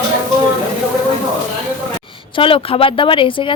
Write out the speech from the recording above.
চলো, খাবার দাবার এসে গেছে।